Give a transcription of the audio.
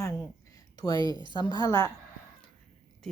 างถ้วยสัมภาระ